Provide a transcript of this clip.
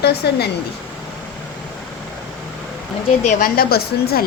छोटंसं नंदी, म्हणजे देवांना बसून झाले.